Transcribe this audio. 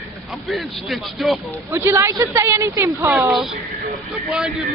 I'm being stitched up. Would you like to say anything, Paul? Stop winding.